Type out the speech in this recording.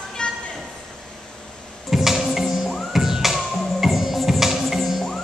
Got this.